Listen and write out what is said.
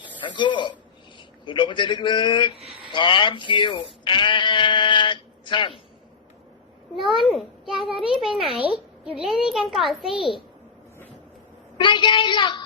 ทั้งคู่ สูดลมหายใจลึกๆ พร้อมคิว action นนท์แกจะรีบไปไหน หยุดเล่นนี่กันก่อนสิ ไม่ได้หรอก